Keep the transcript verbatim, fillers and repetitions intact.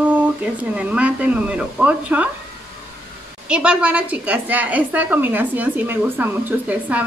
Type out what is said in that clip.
Que es en el mate número ocho. Y pues bueno, chicas, ya esta combinación sí me gusta mucho, ustedes saben.